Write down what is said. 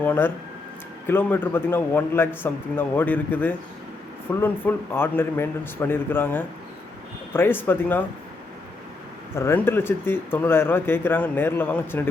Owner. Kilometre பார்த்திங்கன்னா 1 lakh something தான் ஓடி இருக்குது. Full and full ordinary maintenance பண்ணியிருக்கிறாங்க. ப்ரைஸ் பார்த்திங்கன்னா 2,90,000 ரூபா கேட்குறாங்க. நேரில் வாங்க, சின்ன.